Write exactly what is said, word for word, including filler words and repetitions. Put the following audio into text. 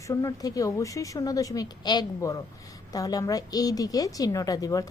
শূন্যর থেকে অবশ্যই শূন্য দশমিক এক বড়, তাহলে আমরা এই দিকে চিহ্নটা দিব। অর্থাৎ।